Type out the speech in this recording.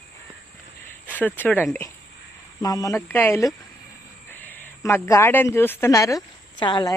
So చూడండి మా మునక్కాయలు, మా గార్డెన్ చూస్తున్నారు, చాలా.